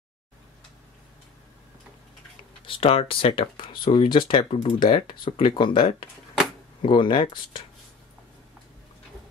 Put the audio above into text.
Start setup. So you just have to do that. So click on that, go next.